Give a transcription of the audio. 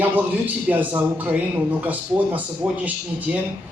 Я благодарю Тебя за Украину, но, Господь, на сегодняшний день.